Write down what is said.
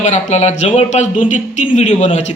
आपल्याला जवळपास 2 ते 3 व्हिडिओ बनवायचे.